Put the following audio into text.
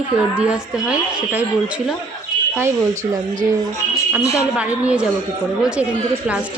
ফেরত দিয়ে আসতে হয়, সেটাই বলছিল। তাই বলছিলাম যে আমি তাহলে বাড়ি নিয়ে যাবো কী করে? বলছে এখান থেকে প্লাস্টিক।